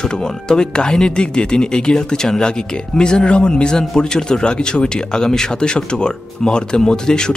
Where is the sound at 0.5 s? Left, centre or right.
Left.